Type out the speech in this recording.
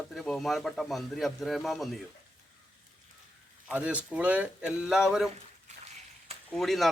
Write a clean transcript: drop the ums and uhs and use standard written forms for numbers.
ബഹുമാനപ്പെട്ട മന്ത്രി അബ്ദുറഹ്മാൻ വന്നിരുന്നു. അത് സ്കൂള് എല്ലാവരും കൂടി.